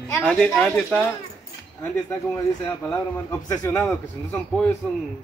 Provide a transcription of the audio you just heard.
Andy está, como dice la palabra, man, obsesionado, que si no son pollos son.